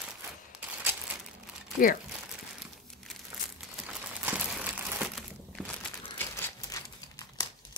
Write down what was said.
Here.